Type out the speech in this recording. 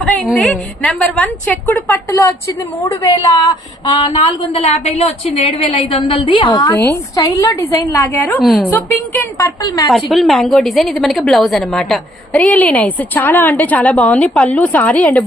అయింది. నెంబర్ 1 చెక్కుడు పట్టులో వచ్చింది. 3450లో వచ్చింది, 7500ది. స్టైల్లో డిజైన్ లాగారు. So pink and purple matching. Purple mango design. ఇది మనకి బ్లౌజ్ అనమాట. రియల్లీ నైస్, చాలా అంటే చాలా బాగుంది. పళ్ళు, సారీ అండ్.